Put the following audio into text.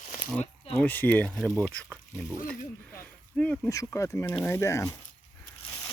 От, ось є грибочок, не буде. Ну, як не шукати, ми не знайдемо.